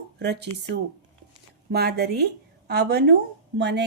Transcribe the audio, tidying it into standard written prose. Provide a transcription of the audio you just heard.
ರಚಿಸು. ಮಾದರಿ: ಅವನು ಮನೆಗೆ.